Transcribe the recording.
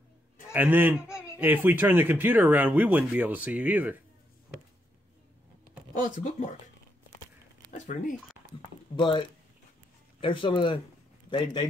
And then if we turn the computer around, we wouldn't be able to see you either. Oh, it's a bookmark. That's pretty neat. But there's some of the... They